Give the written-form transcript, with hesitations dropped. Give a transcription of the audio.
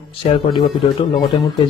Share কৰি দিব ভিডিঅ'টো, লগতে মোৰ।